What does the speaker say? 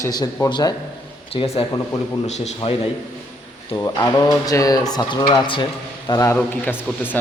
শেষের পর্যায়ে, ঠিক আছে, এখনও পরিপূর্ণ শেষ হয় নাই। তো আরও যে ছাত্ররা আছে তারা আরও কী কাজ করতেছে।